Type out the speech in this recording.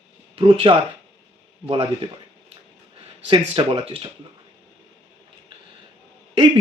প্রচার বলা যেতে পারে, সেন্সটা বলার চেষ্টা করলাম। এই।